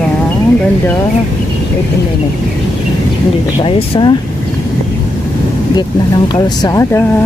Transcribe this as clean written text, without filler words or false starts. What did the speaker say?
Ang ganda. Wait a minute. Dito tayo sa gitna ng kalsada.